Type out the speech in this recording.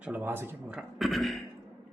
சொல்ல வாசிக்க போகிறேன்.